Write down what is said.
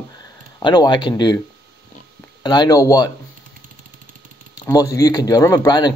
I know what I can do, and I know what most of you can do. I remember Brandon